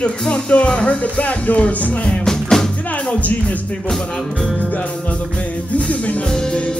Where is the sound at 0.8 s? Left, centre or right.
Left.